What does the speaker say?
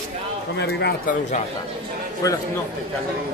Come è arrivata l'usata? Quella notte.